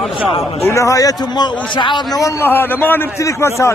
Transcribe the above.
ونهايتهم وشعارنا والله هذا ما نمتلك بس هذا.